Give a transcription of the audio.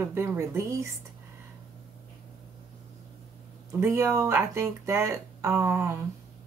Have been released. Leo, I think that